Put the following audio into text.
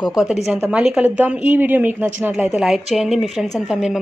కొత్త డిజైన్తో మళ్ళీ కలుద్దాం. ఈ వీడియో మీకు నచ్చినట్లయితే లైక్ చేయండి, మీ friends and family.